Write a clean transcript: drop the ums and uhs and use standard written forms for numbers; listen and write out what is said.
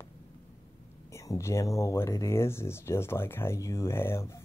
In general, what it is, is just like how you have